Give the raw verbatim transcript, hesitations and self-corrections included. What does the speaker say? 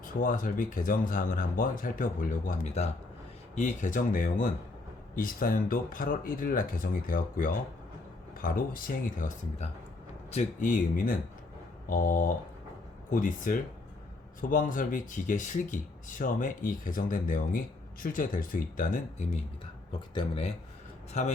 소화설비 개정사항을 한번 살펴보려고 합니다. 이 개정 내용은 이십사 년도 팔월 일 일날 개정이 되었고요. 바로 시행이 되었습니다. 즉 이 의미는 어, 곧 있을 소방설비 기계 실기 시험에 이 개정된 내용이 출제될 수 있다는 의미입니다. 그렇기 때문에 삼